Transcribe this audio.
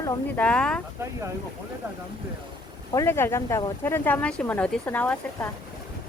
올라옵니다. 가까이 아니고 본래 다 잡으면 돼요. 원래 잘 잡는다고. 저런 자만심은 어디서 나왔을까?